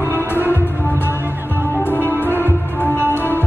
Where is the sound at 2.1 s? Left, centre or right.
Left.